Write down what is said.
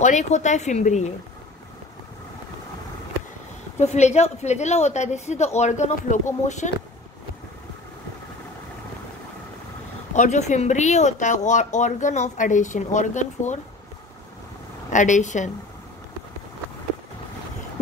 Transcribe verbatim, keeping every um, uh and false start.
और एक होता है फिम्ब्रिए। जो फ्लेजा फ्लेजेला होता है, this is the organ of locomotion, और जो फिम्ब्रिए होता है organ of adhesion, organ for adhesion.